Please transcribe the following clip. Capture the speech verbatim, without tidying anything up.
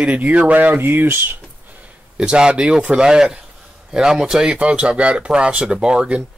Year-round use. It's ideal for that. And I'm gonna tell you folks, I've got it priced at a bargain.